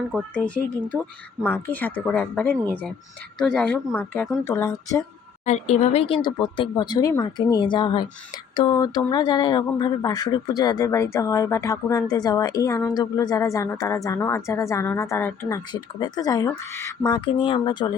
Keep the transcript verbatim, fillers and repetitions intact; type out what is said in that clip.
করতে এসেই কিন্তু মাকে সাথে করে একবারে নিয়ে যায়। তো যাই হোক, মাকে এখন তোলা হচ্ছে। আর এভাবেই কিন্তু প্রত্যেক বছরই মাকে নিয়ে যাওয়া হয়। তো তোমরা যারা এরকমভাবে বাৎসরিক পুজো যাদের বাড়িতে হয় বা ঠাকুর আনতে যাওয়া, এই আনন্দগুলো যারা জানো তারা জানো, আর যারা জানো না তারা একটু নাকশিট করবে। তো যাই হোক, মাকে নিয়ে আমরা চলে।